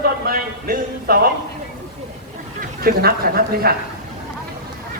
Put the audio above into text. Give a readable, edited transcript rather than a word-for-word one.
ต้นใหม่หนึ่งสอง ช่วยกันนับค่ะนับเลยค่ะ